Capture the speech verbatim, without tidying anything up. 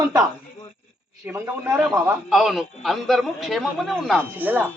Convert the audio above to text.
అంతా క్షేమంగా ఉన్నారా బావా? అవును, అందరము క్షేమమునే ఉన్నాము. చెల్లెలా.